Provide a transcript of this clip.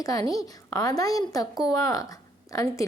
కానీ ఆదాయం తక్కువ అని.